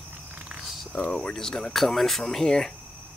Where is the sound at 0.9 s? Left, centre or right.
Centre.